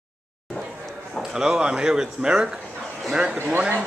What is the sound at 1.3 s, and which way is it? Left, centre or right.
Speech, centre.